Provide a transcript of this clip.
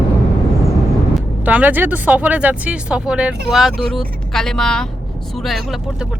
তো আমরা যেহেতু সফরে যাচ্ছি, সফরের দোয়া, দরুদ, কালেমা, সূরা এগুলো পড়তে পড়তে।